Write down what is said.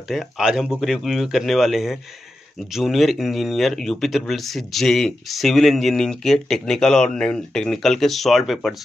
आज हम book review करने वाले हैं junior engineer UPSSSC JE civil engineering के टेक्निकल और नॉन टेक्निकल के सॉल्व पेपर्स।